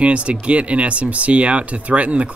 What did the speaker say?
Chance to get an SMC out to threaten the